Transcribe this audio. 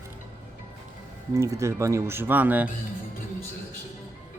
Nigdy chyba nie używany.